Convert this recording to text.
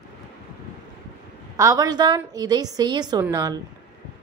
அவள்தான் இதை செய்ய சொன்னாள்.